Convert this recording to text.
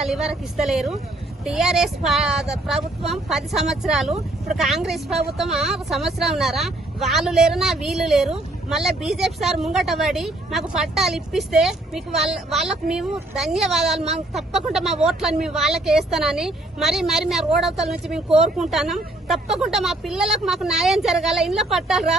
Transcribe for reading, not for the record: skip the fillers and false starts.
వరకు ఇస్తలేరు. టీఆర్ఎస్ ప్రభుత్వం 10 సంవత్సరాలు, ఇప్పుడు కాంగ్రెస్ ప్రభుత్వం 6 సంవత్సరాలు ఉన్నారా, వాళ్ళు లేరు నా వీళ్ళు లేరు. మళ్ళీ బీజేపీ సార్ ముంగట పడి మాకు పట్టాలు ఇప్పిస్తే మీకు వాళ్ళకు మేము ధన్యవాదాలు. మాకు తప్పకుండా మా ఓట్లను మేము వాళ్ళకే వేస్తానని మరి మరి మా రోడ్ అవతల నుంచి మేము కోరుకుంటున్నాం. తప్పకుండా మా పిల్లలకు మాకు న్యాయం జరగాల, ఇంట్లో పట్టాలు.